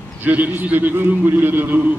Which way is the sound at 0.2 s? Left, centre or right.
Right.